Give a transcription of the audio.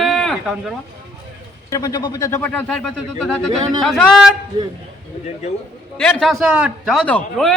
51 કરવા, 53, 54, 50, 56, 58, 60, 55, 74, 66, 1366, જાઓ દો.